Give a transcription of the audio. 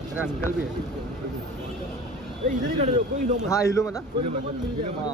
अरे अंकल भी है। अरे इधर ही खड़े रहो, कोई हिलो मत। हाँ, हिलो मत। कोई हिलो मत, मिल जाएगा।